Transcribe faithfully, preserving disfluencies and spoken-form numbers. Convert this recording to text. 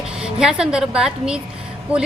ह्या संदर्भात मी पोलीस.